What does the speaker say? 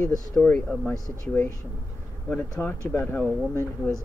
You the story of my situation. I want to talk to you about how a woman who is